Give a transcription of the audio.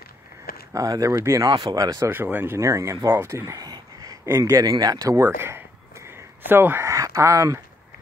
There would be an awful lot of social engineering involved in getting that to work. So,